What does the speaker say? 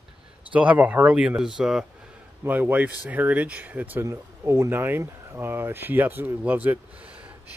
Still have a Harley, and this is my wife's heritage. It's an 09. She absolutely loves it.